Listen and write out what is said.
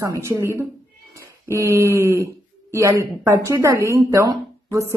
Somente lido. E a partir dali, então, você